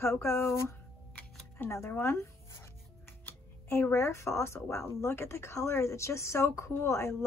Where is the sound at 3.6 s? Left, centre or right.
Left.